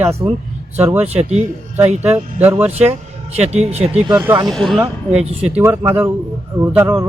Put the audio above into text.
असून सर्व शेतीचा इथं दरवर्षी शेती शेती करतो आणि पूर्ण याची शेतीवर माझा उदरनिर्वाह.